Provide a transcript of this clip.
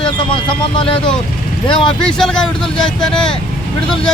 మాకు సంబంధం లేదు. మేము అఫీషియల్గా విడుదల చేస్తేనే విడుదల.